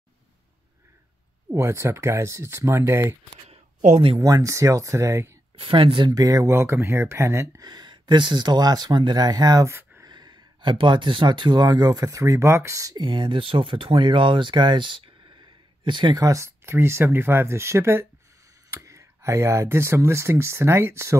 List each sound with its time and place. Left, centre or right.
1.5 s speech: right
4.2 s speech: right
5.6 s speech: right
6.1 s speech: right
6.5 s speech: right
7.5 s speech: right
9.7 s a sound: right
10.0 s speech: right
12.9 s speech: right
16.2 s speech: right